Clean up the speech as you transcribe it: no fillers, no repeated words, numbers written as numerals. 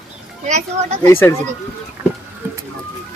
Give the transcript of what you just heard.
এই साइड से।